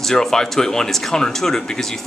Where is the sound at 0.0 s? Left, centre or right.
Centre.